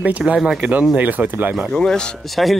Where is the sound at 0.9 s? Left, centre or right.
Right.